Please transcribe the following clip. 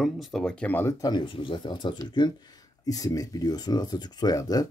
Mustafa Kemal'i tanıyorsunuz zaten, Atatürk'ün ismi biliyorsunuz, Atatürk soyadı.